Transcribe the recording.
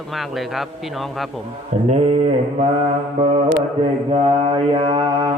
มากเลยครับ พี่น้องครับผม Nimaṃ bodhigayā.